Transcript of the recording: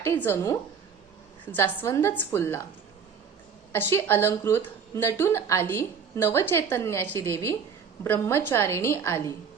जणू जास्वंदच फुलला. अशी अलंकृत नटून आली नवचैतन्याची देवी ब्रह्मचारिणी आली.